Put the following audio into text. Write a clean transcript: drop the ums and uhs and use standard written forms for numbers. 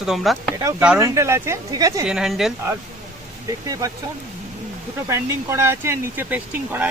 তোমরা। এটাও দারুণ। হ্যান্ডেল আছে, ঠিক আছে? Chain handle. আর দেখতেই পাচ্ছ দুটো ব্যান্ডিং করা আছে, নিচে পেস্টিং করা।